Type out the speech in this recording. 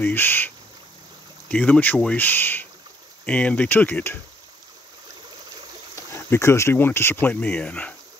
Gave them a choice, and they took it because they wanted to supplant men.